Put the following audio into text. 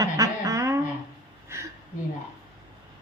ค่ะเด้อค่ะ นี่ล่ะ